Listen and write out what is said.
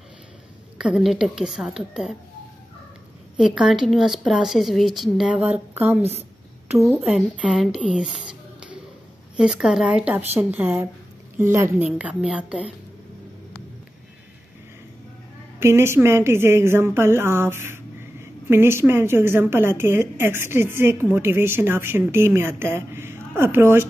Cognitive के साथ होता है। A continuous process which never comes to an end is, इसका राइट ऑप्शन है लर्निंग में आता है। Punishment is example of, punishment जो एग्जांपल आती है extrinsic motivation, option D में आता है। अप्रोच।